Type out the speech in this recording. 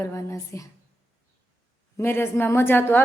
કરવાના છે. મેરેજમાં મજા તો આવે.